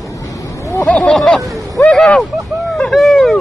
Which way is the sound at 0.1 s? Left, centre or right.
Left.